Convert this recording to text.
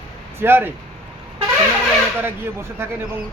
চেয়ারে তৃণমূলের নেতারা গিয়ে বসে থাকেন এবং।